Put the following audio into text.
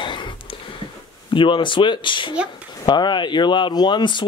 You want to switch? Yep. All right, you're allowed one switch.